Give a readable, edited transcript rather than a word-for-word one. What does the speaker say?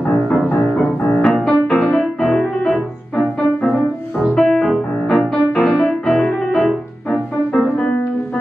(no speech)